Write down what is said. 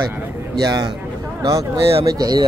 Dạ. Đó mấy chị.